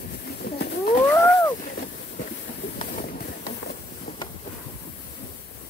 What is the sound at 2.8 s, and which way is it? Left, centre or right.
Train, left.